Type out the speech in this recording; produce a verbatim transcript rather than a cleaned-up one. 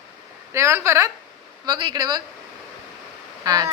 रेवान, परत बघ, इकडे बघ. हा.